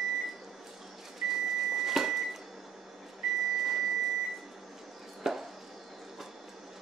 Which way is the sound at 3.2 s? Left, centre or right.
Centre.